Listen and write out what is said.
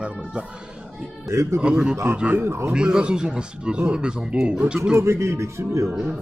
거니까. 애들은 아 그리고 또 이제 민사소송 갔을 때도 손해배상도 어쨌든 1,500이 맥심이에요.